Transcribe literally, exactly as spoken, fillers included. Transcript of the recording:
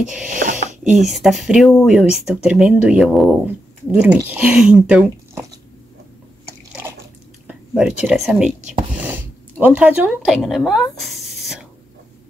E está frio, eu estou tremendo e eu vou dormir. Então, bora tirar essa make. Vontade eu não tenho, né? Mas.